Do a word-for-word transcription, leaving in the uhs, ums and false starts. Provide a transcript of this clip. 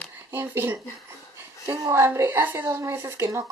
En fin, tengo hambre. Hace dos meses que no.